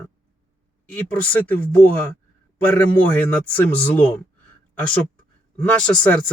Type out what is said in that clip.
І просити в Бога перемоги над цим злом, а щоб наше серце.